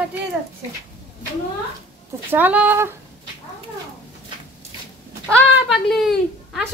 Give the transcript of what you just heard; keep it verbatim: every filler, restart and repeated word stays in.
কাটিয়ে যাচ্ছে। তো চলো, ও পাগলি।